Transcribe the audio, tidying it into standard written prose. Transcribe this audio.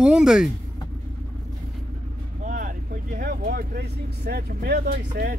Hyundai. Mari, foi de revólver, 357, 627.